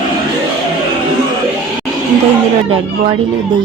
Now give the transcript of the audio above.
ఇంకా ఇందులో డెడ్ బాడీలు,